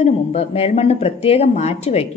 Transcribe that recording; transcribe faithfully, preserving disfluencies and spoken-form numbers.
മുമ്പ് മേൽമണ്ണ് പ്രത്യേകം മാറ്റിവയ്ക്കുക.